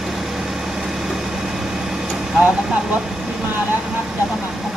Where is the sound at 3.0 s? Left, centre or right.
Centre.